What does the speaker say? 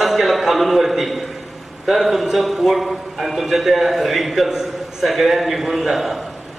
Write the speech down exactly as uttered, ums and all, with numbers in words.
केला खालून वरती तर तुमचं पोट आणि तुमच्या त्या रिंकल्स सगळ्या निघून जातात.